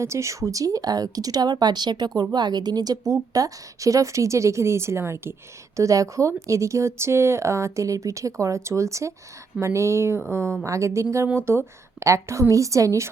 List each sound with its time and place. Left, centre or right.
0.0 s a woman's voice: right